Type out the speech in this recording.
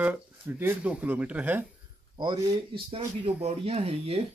1.5-2 kilometre है। और ये इस तरह की जो बॉडियाँ हैं ये।